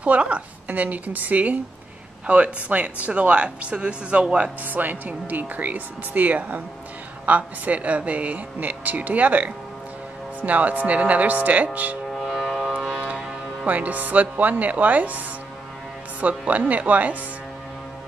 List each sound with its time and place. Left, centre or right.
0.0 s speech: right
4.6 s speech: right
12.1 s civil defense siren: centre
12.9 s vehicle: right
13.7 s speech: right